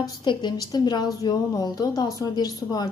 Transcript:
Süt eklemiştim. Biraz yoğun oldu. Daha sonra bir su bardağı